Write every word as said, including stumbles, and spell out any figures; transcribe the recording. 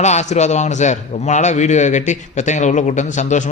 ஆசீர்வாதம் வாங்கணும் சார். ரொம்ப நாளாக வீடு கட்டி பெத்தவங்களை உள்ளே கூட்டு வந்து சந்தோஷமாக.